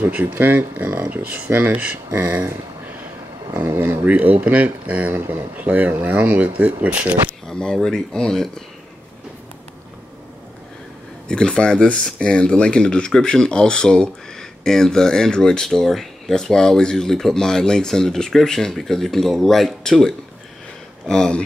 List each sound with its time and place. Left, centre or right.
0.0 s speech: right
3.6 s speech: right
7.4 s speech: centre
11.2 s speech: centre